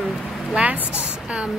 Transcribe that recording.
Last